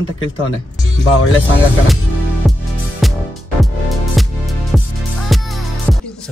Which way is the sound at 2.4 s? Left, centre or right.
Centre.